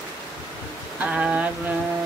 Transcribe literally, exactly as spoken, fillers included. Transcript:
ᱟᱨ।